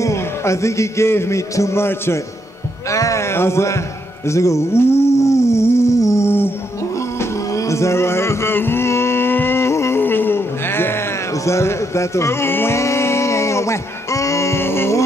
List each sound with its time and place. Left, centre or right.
0.0 s a man's voice: left
4.3 s a sound: left
7.2 s music: left